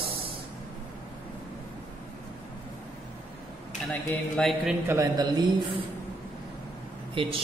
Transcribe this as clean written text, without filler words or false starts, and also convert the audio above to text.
And again light green color in the leaf. It